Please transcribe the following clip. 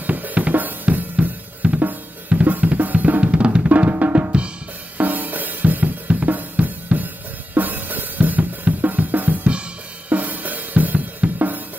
(no speech)